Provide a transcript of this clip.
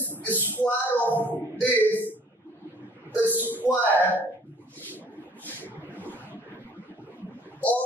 Square of is the square of